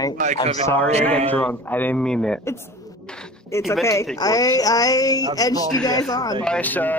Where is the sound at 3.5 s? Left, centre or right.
Left.